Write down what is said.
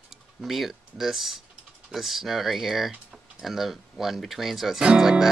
Mute this note right here and the one between so it sounds like that.